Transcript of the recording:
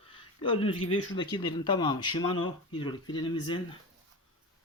Gördüğünüz gibi şuradakilerin tamamı Shimano hidrolik frenimizin.